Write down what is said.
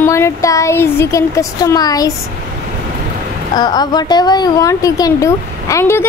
Monetize, you can customize, or whatever you want you can do, and you